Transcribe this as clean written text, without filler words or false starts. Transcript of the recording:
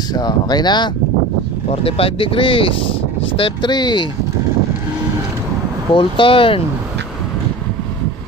So, okay na. 45 degrees. Step 3. Full turn.